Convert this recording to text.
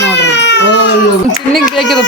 ನೋಡ್ರಿ. ಚಿನ್ನಿಗ್ ಬೇಕಿದು.